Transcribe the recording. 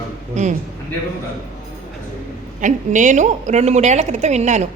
100% రాదు. అంటే నేను 2-3 ఏళ్ల క్రితం విన్నాను.